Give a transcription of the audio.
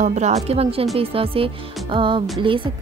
बारात के फंक्शन पे इस तरह से ले सकते।